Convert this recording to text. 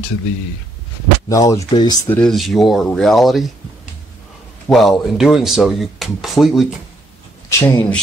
To the knowledge base that is your reality. Well, in doing so, you completely change.